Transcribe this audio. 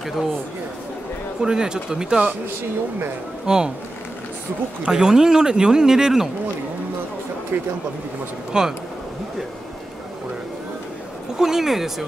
けど、これね、ちょっと見た。就寝4名。うん。すごくね。あ、4人寝れるの。今までいろんな軽キャンパー見てきましたけど、はい。見て、これ。ここ2名ですよ。